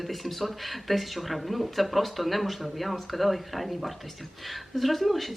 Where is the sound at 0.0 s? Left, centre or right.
Centre.